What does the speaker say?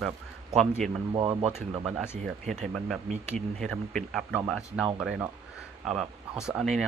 ບຄວາມເຢັນມັນບໍ່ເຖິງ ແລ້ວມັນອາດຊິແບບເຮັດໃຫ້ມັນແບບມີກິ່ນ ເຮັດໃຫ້ມັນເປັນອັບເນາະ ມັນອາດຊິເນົ່າກໍໄດ້ເນາະ. ເອົາແບບ ອັນນີ້ເນຍ